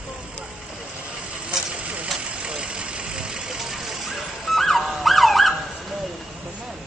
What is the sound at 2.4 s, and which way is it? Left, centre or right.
Vehicle, centre.